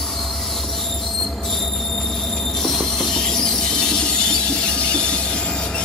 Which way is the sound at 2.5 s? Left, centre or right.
Centre.